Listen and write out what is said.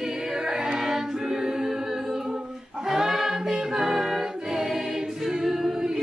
Andrew, happy birthday to you.